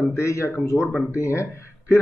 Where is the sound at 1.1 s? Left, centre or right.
Left.